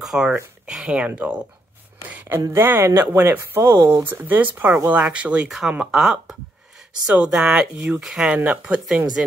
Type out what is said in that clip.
Cart handle. And then when it folds, this part will actually come up so that you can put things in.